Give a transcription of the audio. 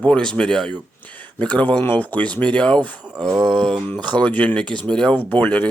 Прибор измеряю. Микроволновку измеряв, холодильник измеряв, бойлер.